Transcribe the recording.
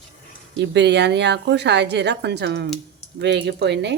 ఈ బిర్యానీ ఆకు, షాజీరా కొంచెం వేగిపోయినాయి.